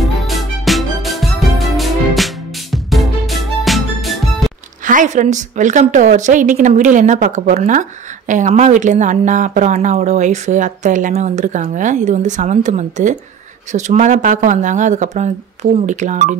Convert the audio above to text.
Hi friends, welcome to our channel. இன்றைக்கி நம்ம வீடியோவில் என்ன பார்க்க போகிறோன்னா, எங்கள் அம்மா வீட்டிலேருந்து அண்ணா, அப்புறம் அண்ணாவோட ஒய்ஃபு, அத்தை எல்லாமே வந்திருக்காங்க. இது வந்து 7th month. So சும்மா தான் பார்க்க வந்தாங்க. அதுக்கப்புறம் பூ முடிக்கலாம் அப்படின்னு.